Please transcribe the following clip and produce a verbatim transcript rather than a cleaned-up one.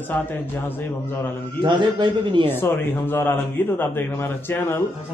साथ हैं जहांज़ेब, हमजा और आलमगीर। जहांज़ेब कहीं पे भी नहीं है। सॉरी, हमजा और आलमगीर। और आप देख रहे हैं हमारा चैनल।